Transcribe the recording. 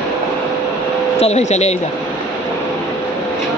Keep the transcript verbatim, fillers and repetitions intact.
चल भाई चले ऐसा।